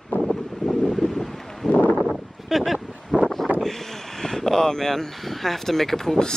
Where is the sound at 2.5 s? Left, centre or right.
Centre.